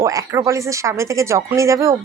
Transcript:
ও অ্যাক্রোপলিসের সামনে থেকে যখনই যাবে ও।